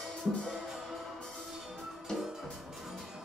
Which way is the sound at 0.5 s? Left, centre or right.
Centre.